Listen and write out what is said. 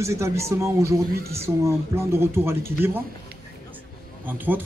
Établissements aujourd'hui qui sont en plan de retour à l'équilibre, entre autres.